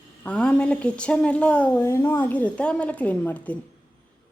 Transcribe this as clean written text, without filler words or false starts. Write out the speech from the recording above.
ಆಮೇಲೆ ಕಿಚನೆಲ್ಲ ಏನೋ ಆಗಿರುತ್ತೆ, ಆಮೇಲೆ ಕ್ಲೀನ್ ಮಾಡ್ತೀನಿ.